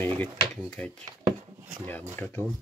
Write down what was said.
Még itt nekünk egy, mindjárt mutatom.